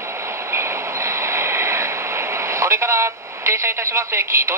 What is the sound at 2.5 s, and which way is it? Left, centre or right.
Speech, right.